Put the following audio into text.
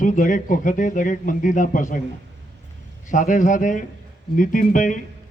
દરેક વખતે દરેક મંદિરના પ્રસંગમાં. સાથે સાથે નીતિનભાઈ.